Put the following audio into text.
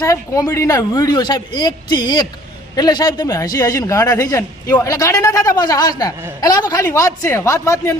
સાહેબ, કોમેડીના વિડીયો સાહેબ એકથી એક, એટલે સાહેબ તમે હસી હસીને ગાંડા થઈ જાય ને એવો. એટલે ગાંડા ના થતા પાછા હાસ ના, એટલે આ તો ખાલી વાત છે, વાતની અંદર.